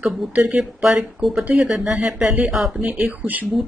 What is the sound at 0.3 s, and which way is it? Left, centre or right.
Speech, right.